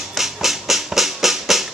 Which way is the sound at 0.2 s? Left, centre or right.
Centre.